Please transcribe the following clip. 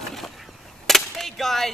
Hey guys.